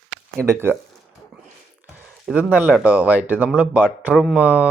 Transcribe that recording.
എടുക്കുക. ഇതും നല്ല കേട്ടോ. വൈറ്റ് നമ്മൾ ബട്ടറും.